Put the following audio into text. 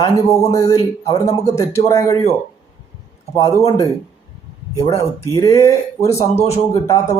പോകുന്നതിൽ അവർ നമുക്ക് തെറ്റ് പറയാൻ കഴിയുമോ? അപ്പോൾ അതുകൊണ്ട് ഇവിടെ തീരെ ഒരു സന്തോഷവും കിട്ടാത്തവർ.